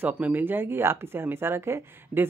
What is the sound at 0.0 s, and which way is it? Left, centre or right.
Speech, right.